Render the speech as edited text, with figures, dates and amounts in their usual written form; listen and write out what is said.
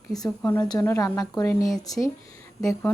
কিছুক্ষণের জন্য রান্না করে নিয়েছি। দেখুন।